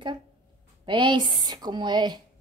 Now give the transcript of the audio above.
Pense como é.